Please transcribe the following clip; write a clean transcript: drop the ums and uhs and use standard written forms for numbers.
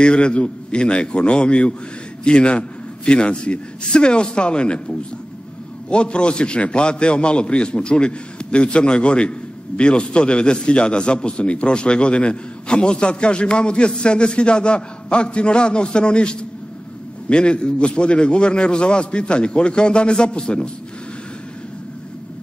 Privredu i na ekonomiju i na financije. Sve ostalo je nepouzdano. Od prosječne plate, evo malo prije smo čuli da je u Crnoj Gori bilo 190.000 zaposlenih prošle godine, a Mostar kaže imamo 270.000 aktivno radnog stanovništva. Meni, gospodine guverneru, za vas pitanje, kolika je onda nezaposlenost?